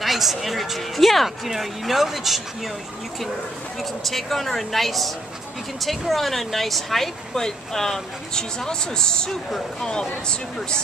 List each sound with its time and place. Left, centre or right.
0.0 s speech: centre
3.8 s speech: centre; by 10.8 s left